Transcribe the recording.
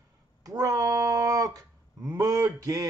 Brock McGinn.